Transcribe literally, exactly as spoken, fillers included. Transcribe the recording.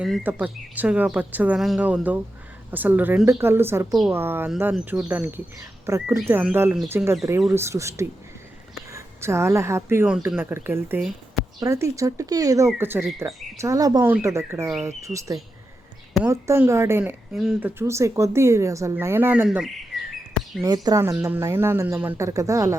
ఎంత పచ్చగా పచ్చదనంగా ఉందో అసలు రెండు కళ్ళు సరిపోవు ఆ అందాన్ని చూడడానికి. ప్రకృతి అందాలు నిజంగా దేవుడి సృష్టి. చాలా హ్యాపీగా ఉంటుంది అక్కడికి వెళ్తే. ప్రతి చెట్టుకి ఏదో ఒక చరిత్ర, చాలా బాగుంటుంది అక్కడ చూస్తే. మొత్తం గార్డెనే. ఇంత చూసే కొద్దీ అసలు నయనానందం, నేత్రానందం, నయనానందం అంటారు కదా అలా.